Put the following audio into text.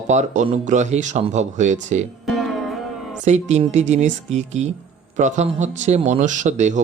অপার অনুগ্রহেই সম্ভব হয়েছে। সেই তিনটি জিনিস কি কি? প্রথম হচ্ছে মনুষ্য দেহ।